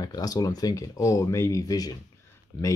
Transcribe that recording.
That's all I'm thinking. Or maybe Vision.